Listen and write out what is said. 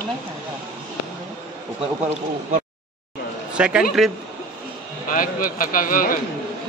ऊपर ऊपर ऊपर ऊपर। Second trip.